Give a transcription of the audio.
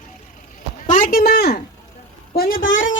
பாட்டிமா கொஞ்சம் பாருங்க.